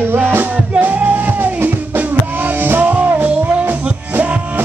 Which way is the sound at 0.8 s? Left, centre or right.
Right.